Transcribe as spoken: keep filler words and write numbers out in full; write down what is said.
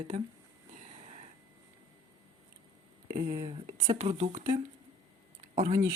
Це продукти органічні.